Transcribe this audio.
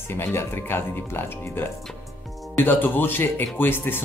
Assieme agli altri casi di plagio di Drefgold. Vi ho dato voce e queste sono